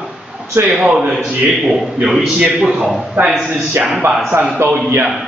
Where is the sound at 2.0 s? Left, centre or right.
Centre.